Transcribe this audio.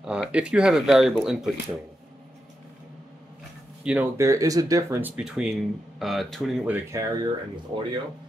If you have a variable input tune, you know, there is a difference between tuning it with a carrier and with audio.